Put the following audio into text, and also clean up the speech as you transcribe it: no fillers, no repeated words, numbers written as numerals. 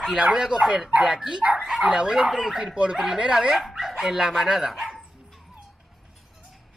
Y la voy a coger de aquí y la voy a introducir por primera vez en la manada.